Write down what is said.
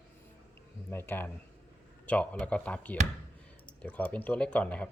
ในการ เจาะแล้วก็ตามเกี่ยว เดี๋ยวขอเป็นตัวเล็กก่อนนะครับ